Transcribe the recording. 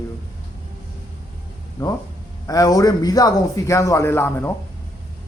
နော်အဲဟိုတဲ့မိသားကုံစီကန်းဆိုတာလည်းလာမယ်နော်။